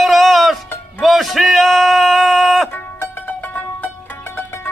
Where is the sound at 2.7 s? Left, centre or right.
Left.